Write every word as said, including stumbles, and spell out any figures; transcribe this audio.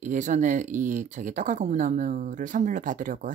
예전에 이 저기 떡갈고무나무를 선물로 받으려고.